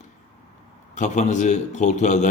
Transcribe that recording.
Kafanızı koltuğa.